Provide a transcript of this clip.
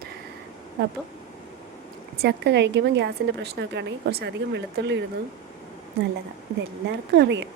അപ്പോൾ ചക്ക കഴിക്കുമ്പോൾ ഗ്യാസിന്റെ പ്രശ്നമൊക്കെ ആണെങ്കിൽ കുറച്ചധികം വെളുത്തുള്ളി ഇടുന്നതും നല്ലതാണ്. ഇതെല്ലാവർക്കും അറിയാം.